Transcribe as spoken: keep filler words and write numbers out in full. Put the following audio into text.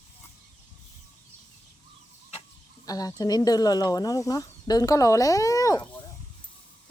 อะไรจะเน้นเดินหล่อๆเนาะลูกเนาะเดินก็หล่อแล้ว